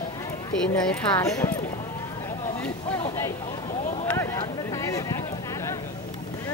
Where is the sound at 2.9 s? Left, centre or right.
Centre.